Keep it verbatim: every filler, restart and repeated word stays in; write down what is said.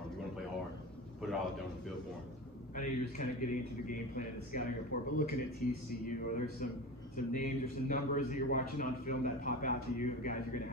You wanna play hard. Put it all out there on the field for them. I know you're just kind of getting into the game plan and the scouting report, but looking at T C U, are there some, some names or some numbers that you're watching on film that pop out to you, guys you're gonna